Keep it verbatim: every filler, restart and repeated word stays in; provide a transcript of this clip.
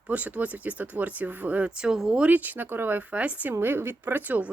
Борщотворців, тістотворців. Е, Цьогоріч на Коровай Фесті ми відпрацьовуємо.